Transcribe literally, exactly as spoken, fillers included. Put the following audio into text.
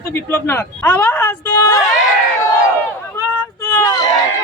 বিপ্লব নাগ। আওয়াজ দো, আওয়াজ দো।